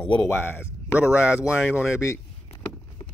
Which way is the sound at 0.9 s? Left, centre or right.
Centre.